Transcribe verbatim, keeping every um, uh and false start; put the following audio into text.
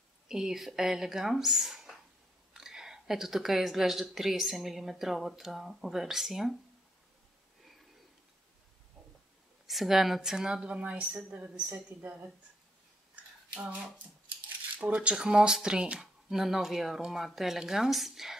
Eve Elegance. Ето така изглежда трийсет милиметровата версия. Сега е на цена дванайсет деветдесет и девет. А, поръчах мостри на новия аромат Elegance.